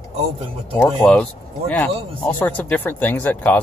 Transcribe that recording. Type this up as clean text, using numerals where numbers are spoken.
Open with the wind. Or close. Or close. All sorts of different things that cause